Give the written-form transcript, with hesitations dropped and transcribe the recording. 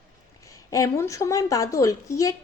এমন সময় বাদল কি এক।